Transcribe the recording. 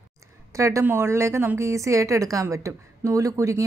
Thread മുകളിലേക്ക് നമുക്ക് easy ആയിട്ട് എടുക്കാൻ പറ്റും. നൂല് കുരുങ്ങി.